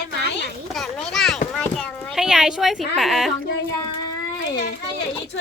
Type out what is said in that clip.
ไหม แต่ไม่ได้มาแกง ให้ยายช่วยสิป๋า ของยาย ให้ยายอีช่วย